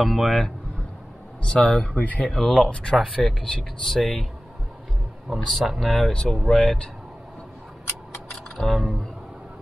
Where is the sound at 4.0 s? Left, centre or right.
Centre.